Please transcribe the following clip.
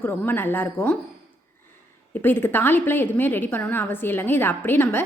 ரொம்ப நல்லாயிருக்கும். இப்போ இதுக்கு தாளிப்பெலாம் எதுவுமே ரெடி பண்ணணும்னு அவசியம் இல்லைங்க. இதை அப்படியே நம்ம